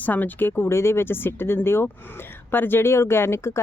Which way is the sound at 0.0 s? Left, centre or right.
Left.